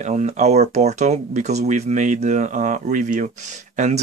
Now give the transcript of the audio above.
On our portal, because we've made a review. And